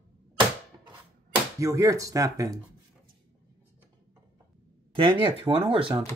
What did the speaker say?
You'll hear it snap in. Then yeah, if you want a horizontal